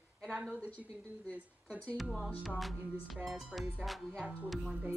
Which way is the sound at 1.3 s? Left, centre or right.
Right.